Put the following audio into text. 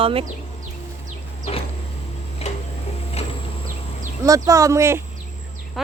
ไม่ รถปลอมไง